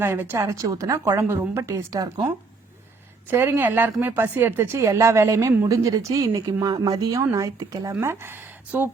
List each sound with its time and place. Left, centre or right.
0.0 s a woman's voice: right
0.3 s a woman's voice: right
1.1 s a woman's voice: right
3.2 s a woman's voice: right
4.8 s a woman's voice: right
6.4 s speech: right
7.2 s a woman's voice: right
8.0 s speech: right